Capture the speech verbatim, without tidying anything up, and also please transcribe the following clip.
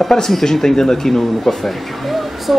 Aparece muita gente ainda aqui no, no café? Só.